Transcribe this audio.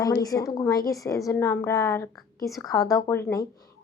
যেহেতু ঘুমাই গেছে, এই জন্য আমরা আর কিছু খাওয়া দাওয়া করি নাই।